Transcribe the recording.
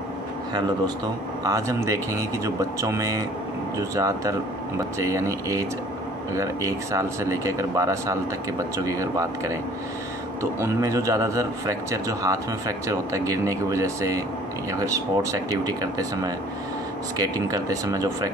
Hello दोस्तों, आज हम देखेंगे कि जो बच्चों में जो ज़्यादातर बच्चे यानी एज अगर 1 साल से लेकर अगर 12 साल तक के बच्चों की अगर बात करें तो उनमें जो ज़्यादातर फ्रैक्चर, जो हाथ में फ्रैक्चर होता है गिरने की वजह से या फिर स्पोर्ट्स एक्टिविटी करते समय, स्केटिंग करते समय जो फ्रैक्चर।